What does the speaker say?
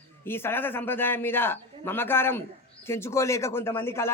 ఈ సనాతన సంప్రదాయం మీద మమకారం తెంచుకోలేక కొంతమంది.